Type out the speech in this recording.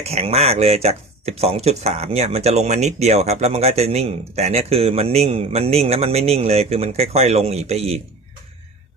แข็งมากเลยจาก 12.3 เนี่ยมันจะลงมานิดเดียวครับ แล้วมันก็จะนิ่ง แต่เนี่ยคือมันนิ่ง มันนิ่งแล้วมันไม่นิ่งเลย คือมันค่อยๆลงอีกไปอีก